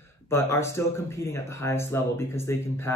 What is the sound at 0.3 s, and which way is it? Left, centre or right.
Speech, centre.